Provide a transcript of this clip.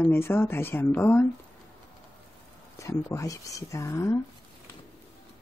점에서 다시 한번 참고하십시다.